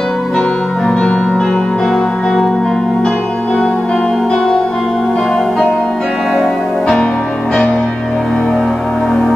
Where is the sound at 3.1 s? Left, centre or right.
Left.